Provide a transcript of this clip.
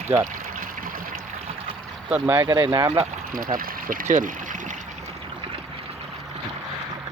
ยอด ต้นไม้ก็ได้น้ำแล้วนะครับ สดชื่น